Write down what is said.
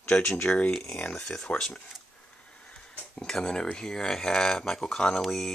Judge and Jury, and the Fifth Horseman. And coming over here, I have Michael Connelly,